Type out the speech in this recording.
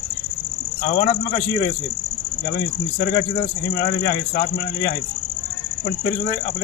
आव्हानात्मक अशी रेस आहे, ज्याला निसर्गाची जर हे मिळालेली आहे, साथ मिळालेली आहेच, पण तरीसुद्धा आपल्या.